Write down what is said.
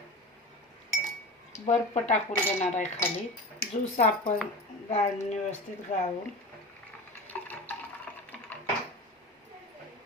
बर्फ टाकून देणार आहे खाली. ज्यूस आपण गाळून व्यवस्थित गाळून.